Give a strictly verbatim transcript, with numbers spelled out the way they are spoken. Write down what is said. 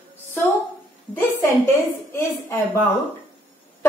So this sentence is about